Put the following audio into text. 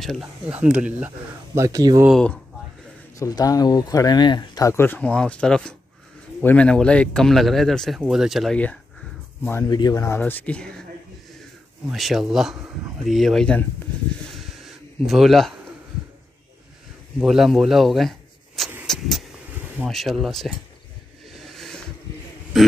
माशाअल्लाह अल्हम्दुलिल्लाह। बाकी वो सुल्तान वो खड़े में ठाकुर वहाँ उस तरफ, वही मैंने बोला एक कम लग रहा है इधर से, वो उधर चला गया। मान वीडियो बना रहा है उसकी माशाअल्लाह। और ये भाईजान भोला भोला भोला हो गए माशाअल्लाह से।